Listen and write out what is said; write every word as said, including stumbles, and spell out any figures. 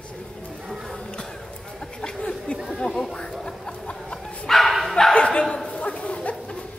Omhoog.